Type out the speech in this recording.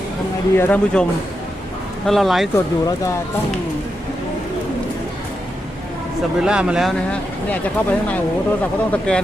ทำไงดีอะท่านผู้ชม ถ้าเราไลฟ์สดอยู่เราจะต้อง ซาเบล่ามาแล้วนะฮะเนี่ยจะเข้าไปข้างในโอ้โหโทรศัพท์ก็ต้องสแกน